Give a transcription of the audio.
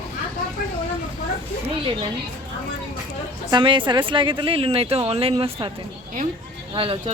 નહીં લેવાની. તમે સરસ લાગે તો લઈ લો, નહીં તો ઓનલાઈન મસ્ત આતે. એમ, હાલો ચલો.